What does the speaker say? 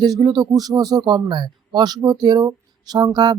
দেশগুলো তো কুসংস্কার কম নয়। অশুভ 13 সংখ্যা।